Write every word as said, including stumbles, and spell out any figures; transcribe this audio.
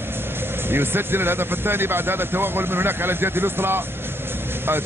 يسجل الهدف الثاني بعد هذا التوغل من هناك على الجهة اليسرى.